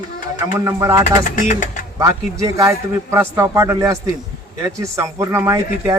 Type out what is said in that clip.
नमून number 8 असतील, बाकी जे काय तुम्ही प्रस्ताव पाठवले असतील याची संपूर्ण माहिती त्या.